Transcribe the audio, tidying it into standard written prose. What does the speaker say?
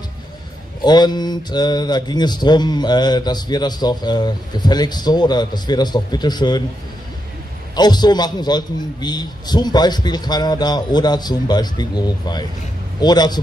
Und da ging es darum, dass wir das doch gefälligst so oder dass wir das doch bitteschön auch so machen sollten wie zum Beispiel Kanada oder zum Beispiel Uruguay oder zum